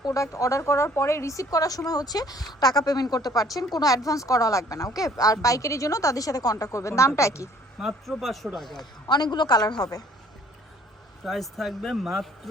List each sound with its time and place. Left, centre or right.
0.0 s a woman's voice: left
7.8 s speech: centre
9.0 s a woman's voice: left
11.2 s speech: centre